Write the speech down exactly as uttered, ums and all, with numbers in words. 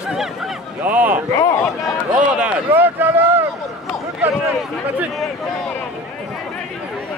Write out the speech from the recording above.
Ja! Bra! Bra där! Bra Kalle! Patrick!